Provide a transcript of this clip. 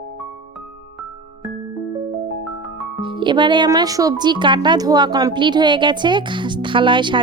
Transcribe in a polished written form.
এবারে আমার সবজি কাটা ধোয়া কমপ্লিট হয়ে গেছে, থালায়।